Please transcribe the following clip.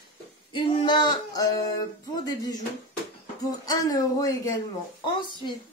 Une main pour des bijoux pour 1 euro également. Ensuite,